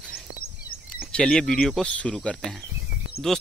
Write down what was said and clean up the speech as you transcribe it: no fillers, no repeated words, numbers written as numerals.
चलिए वीडियो को शुरू करते हैं। दोस्तों।